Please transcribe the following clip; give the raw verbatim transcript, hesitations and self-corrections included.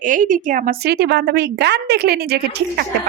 এইদিকে আমার স্মৃতি বান্ধবী গান দেখলে নিজেকে ঠিক রাখতে।